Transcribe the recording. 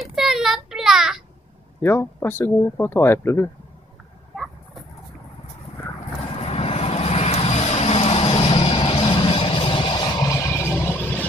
Ja, vær så god, bare ta eplet, du.